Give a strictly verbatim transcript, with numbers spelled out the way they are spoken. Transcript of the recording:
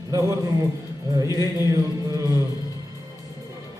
Нагорному е, Євгенію. е,